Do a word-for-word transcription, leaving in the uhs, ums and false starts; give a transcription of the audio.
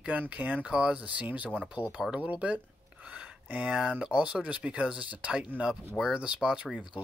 Gun can cause the seams to want to pull apart a little bit, and also just because it's to tighten up where the spots where you've glued.